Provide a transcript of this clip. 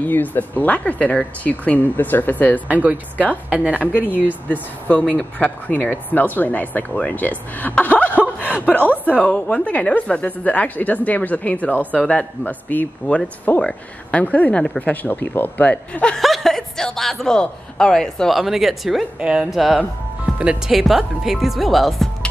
Use the lacquer thinner to clean the surfaces. I'm going to scuff, and then I'm gonna use this foaming prep cleaner. It smells really nice, like oranges. But also, one thing I noticed about this is that actually it doesn't damage the paints at all, so that must be what it's for. I'm clearly not a professional, people, but it's still possible. All right, so I'm gonna get to it, and I'm gonna tape up and paint these wheel wells.